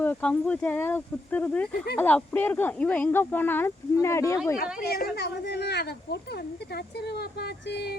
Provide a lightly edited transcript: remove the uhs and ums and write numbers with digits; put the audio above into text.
கம்பு வச்சு குத்துறது, அது அப்படியே இருக்கும். இவன் எங்கே போனாலும் பின்னாடியே போய். அப்படியே தான் அமுதுனா அதை போட்டு வந்து டார்ச்சர் வாப்பாச்சு.